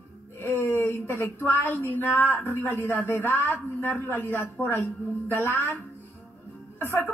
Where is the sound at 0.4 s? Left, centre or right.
Left.